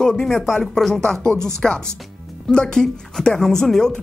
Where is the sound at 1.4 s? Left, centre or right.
Centre.